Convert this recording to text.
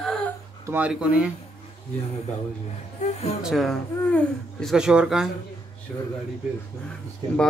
तुम्हारी कौन है? ये हमारे बाबू जी है। अच्छा, इसका शोहर कहाँ है? शोहर गाड़ी पे उसके।